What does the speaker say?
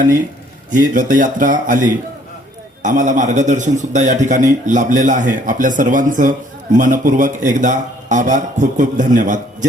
ही रथयात्रा आली. आम्हाला मार्गदर्शन सुद्धा या ठिकाणी लाभलेलं आहे. आपल्या सर्वांचं मनपूर्वक एकदा आभार, खूप खूप धन्यवाद.